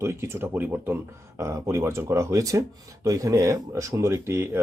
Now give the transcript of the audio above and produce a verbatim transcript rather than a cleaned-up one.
কিছুটা পরিবর্তন আহ, পরিমার্জন করা হয়েছে। তো এখানে সুন্দর একটি।